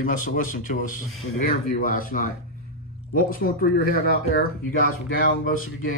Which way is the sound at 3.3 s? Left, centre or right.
Left.